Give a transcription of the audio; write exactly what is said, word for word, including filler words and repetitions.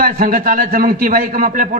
संघ चालायचं, मग ती बाई कम आपल्या पोट.